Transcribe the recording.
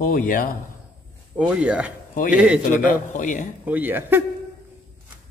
Oh yeah. Oh yeah. Oh yeah. சொல்லுங்க. Oh yeah. Oh yeah.